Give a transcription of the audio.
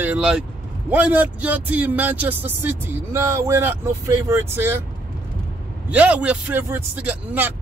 Like, why not your team, Manchester City? No, we're not no favorites here. Yeah, we're favorites to get knocked.